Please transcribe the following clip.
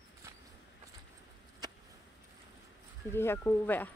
I det her gode vejr.